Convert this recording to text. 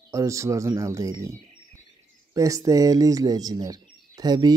Arıçılardan əldə eləyin. Bəs dəyərli izləyicilər, təbii.